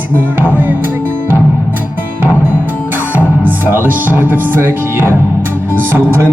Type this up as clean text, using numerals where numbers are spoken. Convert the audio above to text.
Залишити все, як є, зупинити.